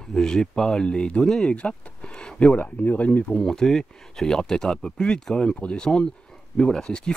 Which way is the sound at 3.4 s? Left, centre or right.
Centre.